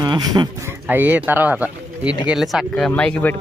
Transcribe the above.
అయ్యి తర్వాత ఇంటికి వెళ్ళి చక్కగా మైకి పెట్టి.